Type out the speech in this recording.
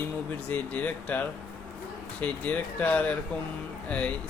মুভির যে ডিরেক্টর, সেই ডিরেক্টর এরকম।